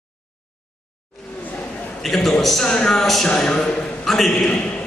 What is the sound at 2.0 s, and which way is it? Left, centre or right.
Speech, centre.